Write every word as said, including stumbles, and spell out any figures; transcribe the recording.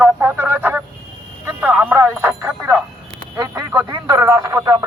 অব্যাহত রয়েছে। কিন্তু আমরা এই শিক্ষার্থীরা এই দীর্ঘদিন ধরে রাজপথে আমরা।